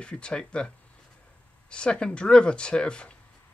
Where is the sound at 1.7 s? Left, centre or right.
Centre.